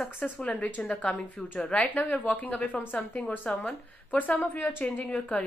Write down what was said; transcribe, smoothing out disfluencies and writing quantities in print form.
Successful and rich in the coming future. Right now you are walking away from something or someone. For some of you, you are changing your career.